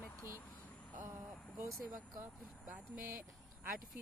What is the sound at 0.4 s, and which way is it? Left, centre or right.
Vehicle, left.